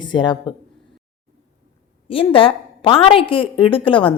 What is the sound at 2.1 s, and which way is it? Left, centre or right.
A woman's voice, left.